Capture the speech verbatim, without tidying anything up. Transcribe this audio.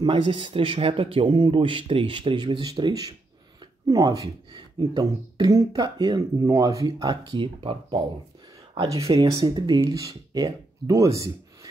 Mais esse trecho reto aqui, ó, um, dois, três, três vezes três, nove. Então, trinta e nove aqui para o Paulo. A diferença entre eles é doze.